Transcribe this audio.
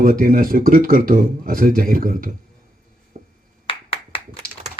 वतीनं स्वीकृत करतो असं जाहीर करतो.